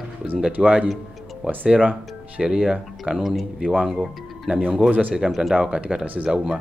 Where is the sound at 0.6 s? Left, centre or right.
Centre.